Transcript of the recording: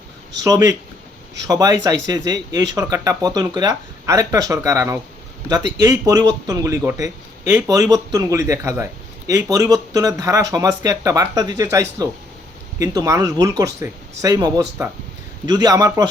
শ্রমিক সবাই চাইছে যে এই সরকারটা পতন করে আরেকটা সরকার আনক, যাতে এই পরিবর্তনগুলি ঘটে, এই পরিবর্তনগুলি দেখা যায়। এই পরিবর্তনের ধারা সমাজকে একটা বার্তা দিতে চাইছিল, কিন্তু মানুষ ভুল করছে। সেম অবস্থা। যদি আমার প্রশ্ন।